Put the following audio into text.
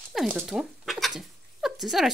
Dawaj go tu. O ty, zaraz.